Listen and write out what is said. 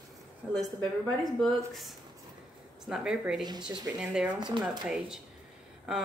A list of everybody's books. It's not very pretty. It's just written in there on some note page.